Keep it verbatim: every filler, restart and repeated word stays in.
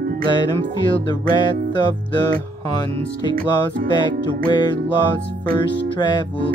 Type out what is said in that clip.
Let 'em feel the wrath of the Huns. Take laws back to where laws first traveled.